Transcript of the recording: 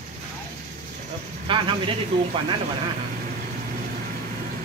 คานทำไม่ได้สูงปานนั้นหรอวะนะ